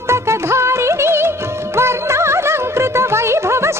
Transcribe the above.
ధారిణి వర్ణాలంకృత వైభవ.